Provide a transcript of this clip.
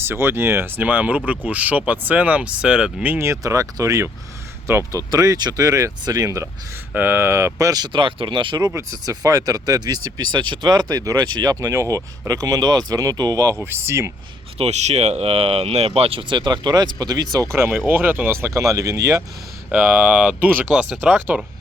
Сьогодні знімаємо рубрику «Що по ценам серед міні-тракторів». Тобто 3-4 циліндра. Перший трактор в нашій рубриці — це Fighter T254. До речі, я б на нього рекомендував звернути увагу всім, хто ще не бачив цей тракторець. Подивіться окремий огляд, у нас на каналі він є. Дуже класний трактор.